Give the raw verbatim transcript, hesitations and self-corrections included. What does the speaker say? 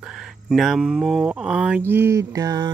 Nam mô A Di Đà.